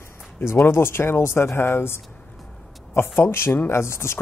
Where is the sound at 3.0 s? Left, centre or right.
Left.